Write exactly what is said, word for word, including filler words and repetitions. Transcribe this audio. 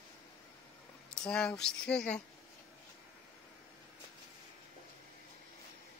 За, үрсэлгээгээ.